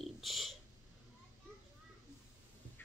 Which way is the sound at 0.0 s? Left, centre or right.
Centre.